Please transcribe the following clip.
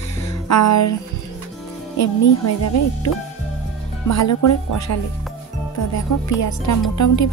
আর এমনিই হয়ে যাবে একটু ভালো করে কষালে। তো দেখো পেঁয়াজটা মোটামুটি।